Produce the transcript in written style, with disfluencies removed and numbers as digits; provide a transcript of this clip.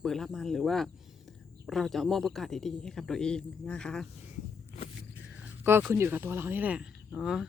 เปิดรับมันหรือว่า เราจะมอบโอกาสดีๆให้กับตัวเองนะคะ ก็ขึ้นอยู่กับตัวเรานี่แหละเนาะ